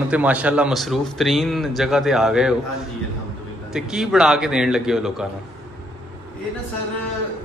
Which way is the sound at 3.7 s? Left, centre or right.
Centre.